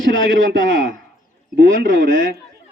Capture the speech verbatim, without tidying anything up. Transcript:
ಆಗಿರುವಂತಹ ಭುವನ್ ರವರೇ.